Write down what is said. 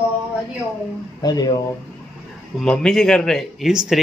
Hariom. Hariom. Mummy जी कर रहे इस।